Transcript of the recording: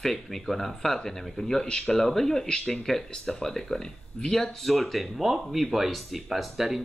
فکر می‌کنم، فرقی نمی‌کنه، یا ich glaube یا ich denke استفاده کنیم. Wir sollten، ما میبایستی. پس در.